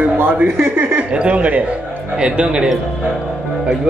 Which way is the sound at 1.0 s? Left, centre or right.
Right.